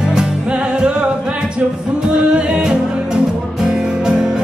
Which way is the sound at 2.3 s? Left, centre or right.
Centre.